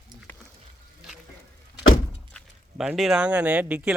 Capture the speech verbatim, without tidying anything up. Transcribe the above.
బండి రాగానే డిక్కీ.